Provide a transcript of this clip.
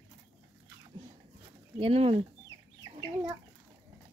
Yan naman.